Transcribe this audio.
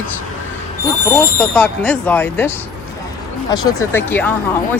Тут просто так не зайдеш. А що це таке? Ага, ось.